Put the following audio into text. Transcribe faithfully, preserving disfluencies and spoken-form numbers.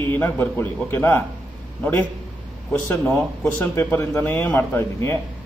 ಕ್ಲೀನಾಗಿ ಬರ್ಕೊಳ್ಳಿ, ಓಕೆನಾ? ನೋಡಿ, ಕ್ವಶನ್ನು ಕ್ವಶನ್ ಪೇಪರಿಂದನೇ ಮಾಡ್ತಾ ಇದ್ದೀನಿ.